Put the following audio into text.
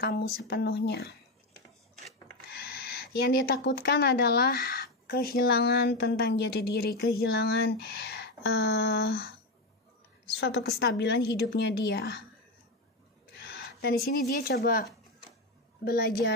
Kamu sepenuhnya. Yang dia takutkan adalah kehilangan tentang jati diri, kehilangan suatu kestabilan hidupnya dia. Dan di sini dia coba belajar.